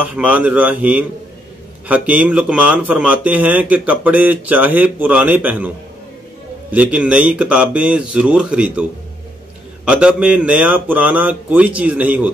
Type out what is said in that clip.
बिस्मिल्लाहिर्रहमानिर्रहीम। हकीम लुकमान फरमाते हैं कि कपड़े चाहे पुराने पहनो, लेकिन नई किताबें ज़रूर खरीदो। अदब में नया पुराना कोई चीज़ नहीं होती।